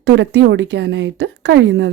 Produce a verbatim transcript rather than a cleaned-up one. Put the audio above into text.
തുരത്തി ഓടിക്കാനായിട്ട് കഴിയുന്നത്.